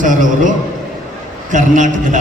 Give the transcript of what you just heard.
Sir ಅವರು ಕರ್ನಾಟಕದ.